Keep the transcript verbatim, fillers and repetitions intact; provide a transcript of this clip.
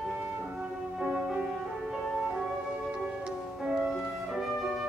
(no speech)